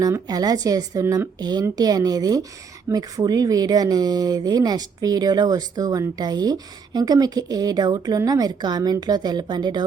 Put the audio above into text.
ఎలా చేస్తున్నాం ఏంటి అనేది మీకు ఫుల్ వీడియో అనేది నెక్స్ట్ వీడియోలో వస్తూ ఉంటాయి. ఇంకా మీకు ఏ డౌట్లు ఉన్నా మీరు కామెంట్లో తెలపండి.